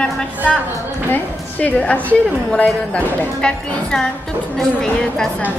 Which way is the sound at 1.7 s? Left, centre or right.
Left.